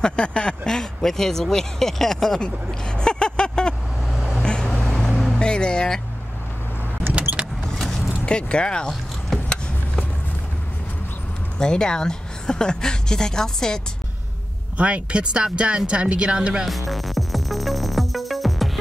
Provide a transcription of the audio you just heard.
With his whip. Hey there. Good girl. Lay down. She's like, I'll sit. All right, pit stop done. Time to get on the road.